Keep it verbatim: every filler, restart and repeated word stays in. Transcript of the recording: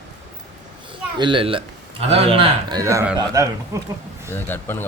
இல்லை இல்லை. அதான் வேணுமா? இதுதான் வேணும். அதான் வேணும். இதை கட் பண்ணுங்க.